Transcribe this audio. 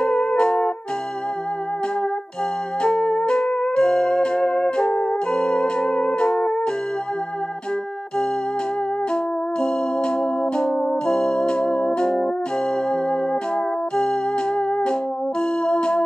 (no speech)